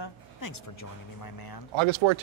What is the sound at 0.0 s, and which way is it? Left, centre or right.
Speech, left.